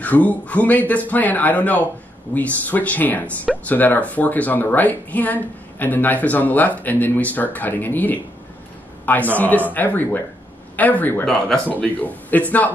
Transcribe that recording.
Who made this plan? I don't know. We switch hands so that our fork is on the right hand and the knife is on the left, and then we start cutting and eating. I see this everywhere. Everywhere. No, that's not legal. It's not.